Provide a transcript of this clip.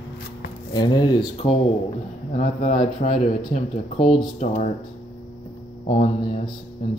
And it is cold, and I thought I'd try to attempt a cold start on this and